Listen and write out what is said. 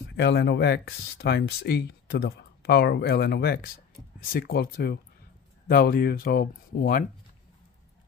Ln of x times e to the power of ln of x is equal to w sub 1.